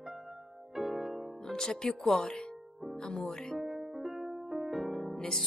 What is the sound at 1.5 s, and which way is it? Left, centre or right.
Speech, centre.